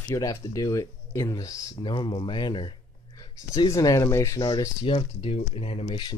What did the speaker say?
You would have to do it in this normal manner. Since he's an animation artist, you have to do an animation.